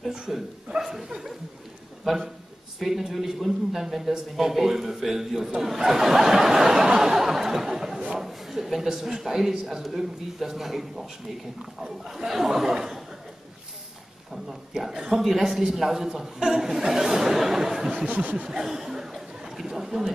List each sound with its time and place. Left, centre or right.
0.3 s a man's voice: centre
0.7 s chuckle: centre
2.0 s a man's voice: centre
7.0 s a sound: centre
8.1 s a man's voice: centre
14.7 s a man's voice: centre
17.9 s snicker: right
18.5 s chatter: centre